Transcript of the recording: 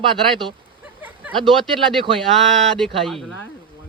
બાધરાય તો આ દોત એટલા દેખાય, આ દેખાય.